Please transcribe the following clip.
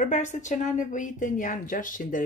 Përbërësit që na nevojiten janë 600 deri.